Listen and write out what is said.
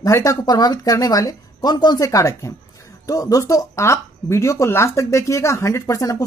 धारिता को प्रभावित करने वाले कौन कौन से कारक हैं। तो दोस्तों आप वीडियो को लास्ट तक देखिएगा, 100% आपको।